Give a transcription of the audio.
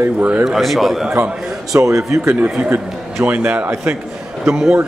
Where anybody can come. So if you could join that, I think the more.